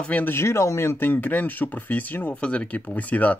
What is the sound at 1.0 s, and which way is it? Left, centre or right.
Speech, left.